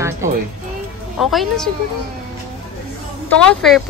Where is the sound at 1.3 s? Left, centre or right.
Centre.